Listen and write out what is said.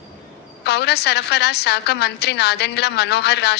పౌర సరఫరా శాఖ మంత్రి నాదెండ్ల మనోహర్.